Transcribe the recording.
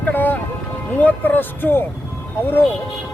30% ಅವರು.